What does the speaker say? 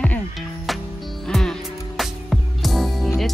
นี่เด้อ